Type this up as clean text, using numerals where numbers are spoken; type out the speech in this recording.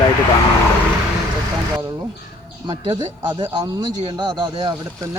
ആയിട്ട് കാണുന്നുണ്ട്. ചെത്താൻ പാടുള്ളൂ. മറ്റേത് അത് ഒന്നും ചെയ്യേണ്ട, അത് അതേ അവിടെ തന്നെ.